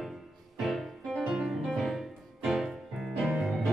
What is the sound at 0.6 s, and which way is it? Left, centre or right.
Music, centre.